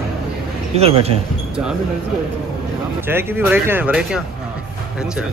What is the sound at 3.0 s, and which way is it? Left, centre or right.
Speech, centre.